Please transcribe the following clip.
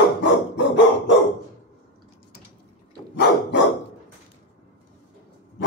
(no speech)